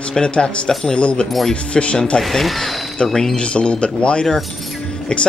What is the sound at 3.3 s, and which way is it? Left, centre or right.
Speech, left.